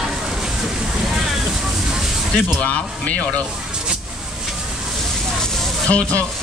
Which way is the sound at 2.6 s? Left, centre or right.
Left.